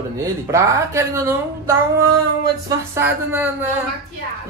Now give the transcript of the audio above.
Nele, pra, querendo ou não, dar uma disfarçada na maquiagem.